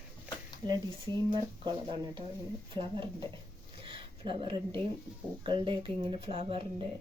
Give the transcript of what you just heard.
നല്ല ഡിസൈൻ വർക്കുള്ളതാണ് കേട്ടോ. ഇങ്ങനെ ഫ്ലവറിന്റെയും പൂക്കളുടെയൊക്കെ ഇങ്ങനെ ഫ്ലവറിന്റെ.